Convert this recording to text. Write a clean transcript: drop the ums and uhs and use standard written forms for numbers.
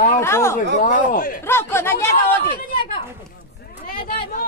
Bravo! Bravo! Roko, na njega odi! Ne daj.